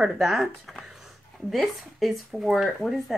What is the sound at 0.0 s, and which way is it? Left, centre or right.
Speech, centre.